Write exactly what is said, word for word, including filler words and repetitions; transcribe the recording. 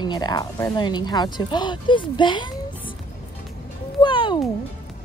It out by learning how to, oh, this bends? Whoa!